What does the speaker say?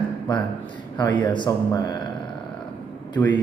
បាទហើយសូមជួយ។